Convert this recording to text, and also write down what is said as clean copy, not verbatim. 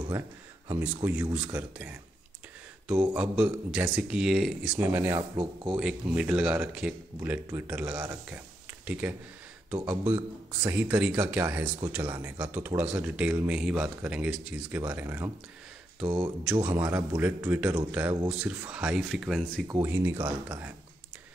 है हम इसको यूज़ करते हैं। तो अब जैसे कि ये इसमें मैंने आप लोग को एक मिड लगा रखी है, एक बुलेट ट्विटर लगा रखा है, ठीक है। तो अब सही तरीका क्या है इसको चलाने का, तो थोड़ा सा डिटेल में ही बात करेंगे इस चीज़ के बारे में हम। तो जो हमारा बुलेट ट्विटर होता है वो सिर्फ हाई फ्रिक्वेंसी को ही निकालता है।